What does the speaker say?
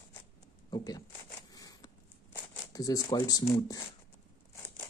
Okay, this is quite smooth.